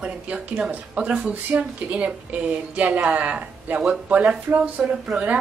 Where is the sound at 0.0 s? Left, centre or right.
Centre.